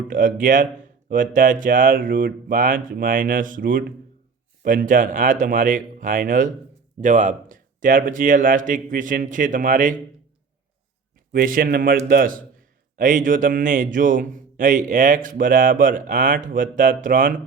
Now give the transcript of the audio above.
11 વત્તા 4 route 5 minus route 55. આ તમારે ફાઇનલ જવાબ. ત્યાર પછી આ લાસ્ટ એક ક્વેશ્ચન છે તમારે, ક્વેશ્ચન નંબર 10. અહીં જો તમને જો અહીં એક્સ બરાબર 8 વત્તા 3.